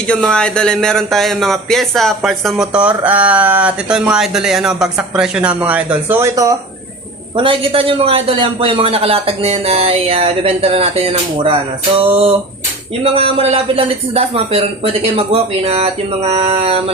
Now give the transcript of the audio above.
Video mga idol, ay meron tayong mga pyesa, parts ng motor, at ito yung mga idol ay ano, bagsak presyo na mga idol. So ito, kung nakikita nyo mga idol, yan po yung mga nakalatag na yan ay ibebenta na natin yan ng mura. No? So, yung mga malalapit lang dito sa Dasma, pero pwede kayo mag-walk-in at yung mga